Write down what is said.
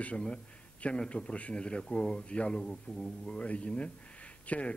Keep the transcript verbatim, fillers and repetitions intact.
Και με το προσυνεδριακό διάλογο που έγινε και.